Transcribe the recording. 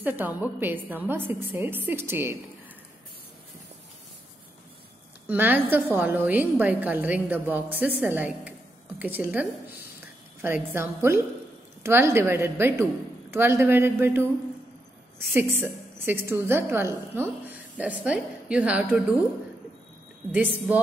The term book page number 6868. Match the following by coloring the boxes alike. Okay children. For example, 12 divided by 2. 12 divided by 2, 6. 6 2 the 12. No? That's why you have to do this box.